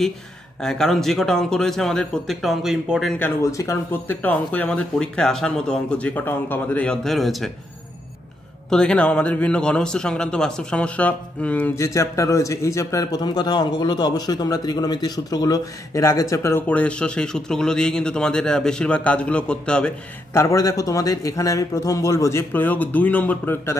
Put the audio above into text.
কারণ যে কটা অঙ্ক রয়েছে আমাদের প্রত্যেকটা অঙ্ক ইম্পর্টেন্ট। কেন বলছি? কারণ প্রত্যেকটা অঙ্কই আমাদের পরীক্ষায় আসার মতো অঙ্ক, যে কটা অঙ্ক আমাদের এই অধ্যায়ে রয়েছে। তো দেখে নাও, আমাদের বিভিন্ন ঘনবস্তু সংক্রান্ত বাস্তব সমস্যা যে চ্যাপ্টার রয়েছে, এই চ্যাপ্টারের প্রথম কথা অঙ্কগুলো তো অবশ্যই তোমরা ত্রিকোণমিতির সূত্রগুলো এর আগের চ্যাপ্টারেও করে এসছো, সেই সূত্রগুলো দিয়েই কিন্তু তোমাদের বেশিরভাগ কাজগুলো করতে হবে। তারপরে দেখো, তোমাদের এখানে আমি প্রথম বলবো যে প্রয়োগ 2 নম্বর প্রয়োগটা।